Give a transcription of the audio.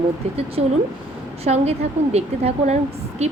মধ্যে। তো চলুন সঙ্গে থাকুন, দেখতে থাকুন আর স্কিপ।